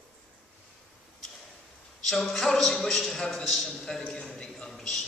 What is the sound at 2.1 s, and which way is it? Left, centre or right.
A man's voice, centre.